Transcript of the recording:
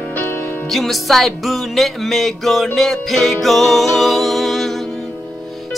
You must say bu ne me go ne pe go.